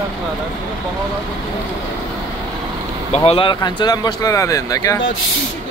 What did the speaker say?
Baholari qanchadan boshlanadi endi, aka?